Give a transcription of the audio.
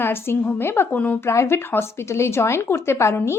নার্সিংহোমে বা কোনো প্রাইভেট হসপিটালে জয়েন করতে পারোনি।